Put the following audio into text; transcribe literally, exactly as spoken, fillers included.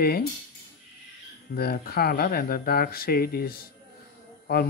The color and the dark shade is almost.